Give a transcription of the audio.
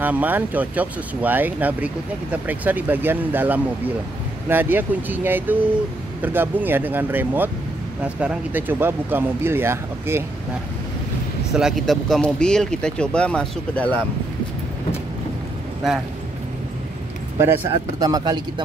Aman, cocok, sesuai. Nah, berikutnya kita periksa di bagian dalam mobil. Nah, dia kuncinya itu tergabung ya dengan remote. Nah, sekarang kita coba buka mobil ya. Oke. Nah, setelah kita buka mobil, kita coba masuk ke dalam. Nah, pada saat pertama kali kita